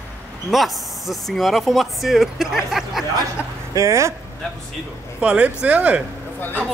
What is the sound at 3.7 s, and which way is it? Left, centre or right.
Speech, right.